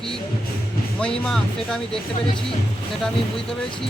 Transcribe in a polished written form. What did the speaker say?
কী মহিমা সেটা আমি দেখতে পেরেছি, সেটা আমি বুঝতে পেরেছি।